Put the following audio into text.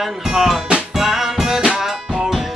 Hard to find what I already.